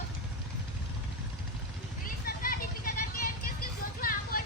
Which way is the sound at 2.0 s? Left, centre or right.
Left.